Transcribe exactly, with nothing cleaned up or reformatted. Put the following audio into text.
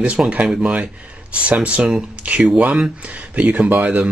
This one came with my Samsung Q one, but you can buy them.